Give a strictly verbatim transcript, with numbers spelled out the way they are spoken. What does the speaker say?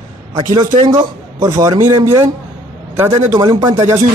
Aquí los tengo, por favor miren bien, traten de tomarle un pantallazo y